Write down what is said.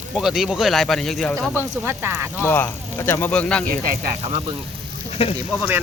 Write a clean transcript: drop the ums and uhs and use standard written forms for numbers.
ปกติบ่เคยหลายปานนี้จักเทื่อ แต่ว่าเบิ่งสุภัตตาเนาะ บ่ก็จะมาเบิ่งนางเอก ใจใจเขามาเบิ่งสิบ่แม่น